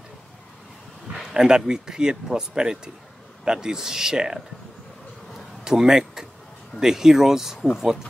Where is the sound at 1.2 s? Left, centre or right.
Centre.